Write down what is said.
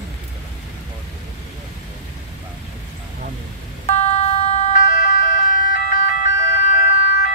Amen.